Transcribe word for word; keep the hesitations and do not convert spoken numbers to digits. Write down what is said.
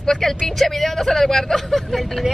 Pues que el pinche video no se lo guardó. Y el video.